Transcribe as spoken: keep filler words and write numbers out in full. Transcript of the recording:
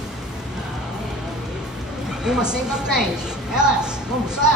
Uma sempre pra frente. Essa, vamos, só.